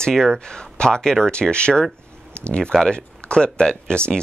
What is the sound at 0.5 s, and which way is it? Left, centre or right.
Speech, left.